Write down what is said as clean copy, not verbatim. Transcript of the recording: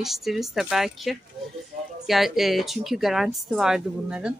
Değiştirirse belki. Çünkü garantisi vardı bunların.